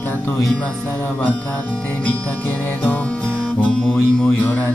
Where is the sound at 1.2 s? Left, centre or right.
Left.